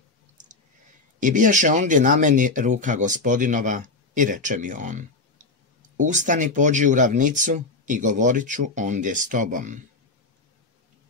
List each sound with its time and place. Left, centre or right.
1.2 s speech: centre